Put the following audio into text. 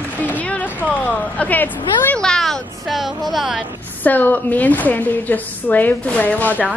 Beautiful. Okay, it's really loud, so hold on. So me and Sandy just slaved away while Dallan